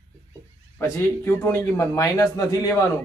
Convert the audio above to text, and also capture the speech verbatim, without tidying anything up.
પછી ક્યુ ટુની કિંમત, માઇનસ નથી લેવાનું.